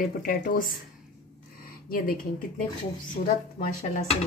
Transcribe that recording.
Potatoes ये देखें कितने खूबसूरत माशाल्लाह से।